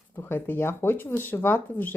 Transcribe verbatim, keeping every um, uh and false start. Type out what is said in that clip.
Слухайте, я хочу вишивати вже.